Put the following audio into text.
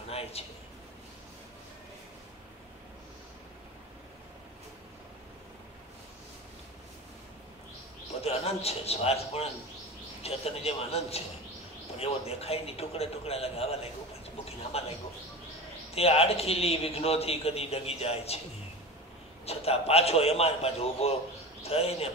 ગણાય છે. પોતે અનંત છે, શ્વાસ પણ ચેતનની જેમ અનંત છે, પણ એવો દેખાય નહીં. ટુકડે ટુકડા લાગે, આવા લાગ્યો, પછી મૂકીને આમાં લાગ્યો. તે આડખીલી વિઘ્નોથી કદી ડગી જાય છે, છતાં પાછો એમાં જ પાછો ઊભો થઈને.